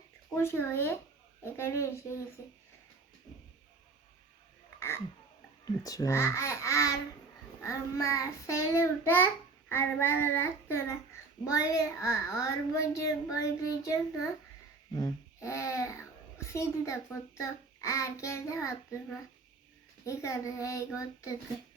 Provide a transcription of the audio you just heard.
খুশি হয়ে এখানে এসে গেছে। আচ্ছা। আর মা ছেলে ওটা আর ভালো লাগতো না বলে, ওর বোনের জন্য চিন্তা করতো, আর খেলতে পারতো না এখানে এই করতেছে।